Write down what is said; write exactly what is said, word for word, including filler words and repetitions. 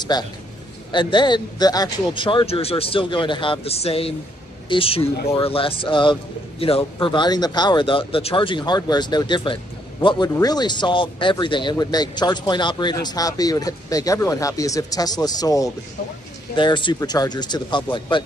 Spec. And then the actual chargers are still going to have the same issue, more or less, of, you know, providing the power. The, the charging hardware is no different. What would really solve everything and would make charge point operators happy, it would make everyone happy, is if Tesla sold their superchargers to the public. But